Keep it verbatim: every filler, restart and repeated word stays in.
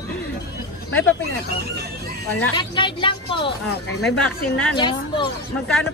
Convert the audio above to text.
May papel na to? Wala. Cat card lang po. Okay, may vaccine na, no? Yes po. Magkano?